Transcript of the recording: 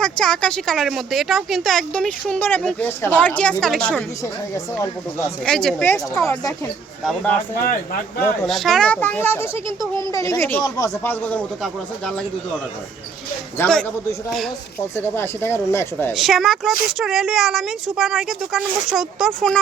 থাকছে আকাশি কালারের মধ্যে। এটাও কিন্তু একদমই সুন্দর এবং গর্জিয়াস কালেকশন। শেষ হয়ে গেছে, অল্পটুকু আছে। এই যে পেস্ট কালার দেখেন। কাপড়টা আছে নতুন, একদম সারা নতুন, fresh। বাংলাদেশে কিন্তু হোম ডেলিভারি। এটা কিন্তু অল্প আছে, 5 গজের মতো কাপড় আছে, যার লাগে দুটো অর্ডার করে। জামার কাপড় 200 টাকা গজ, ফলসের কাপড় 80 টাকা, রন্না 100 টাকা গজ। শ্যামা cloth store, railway আলামিন সুপার মার্কেট, দোকান নম্বর 70, ফোন।